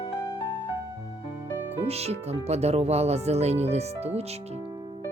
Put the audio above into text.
Кущикам подарувала зелені листочки.